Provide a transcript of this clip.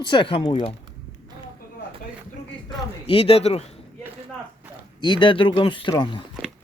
C hamują. No to jest z drugiej strony. Idę drugą stroną.